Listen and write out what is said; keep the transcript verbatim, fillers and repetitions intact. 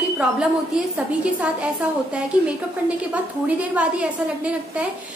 Problem होती है, सभी के साथ ऐसा होता है कि मेकअप करने के बाद थोड़ी देर बाद ही ऐसा लगने लगता है।